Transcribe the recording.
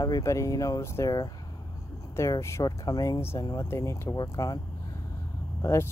Everybody knows their shortcomings and what they need to work on. But that's